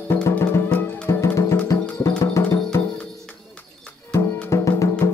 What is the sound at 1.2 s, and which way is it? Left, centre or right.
Music, left.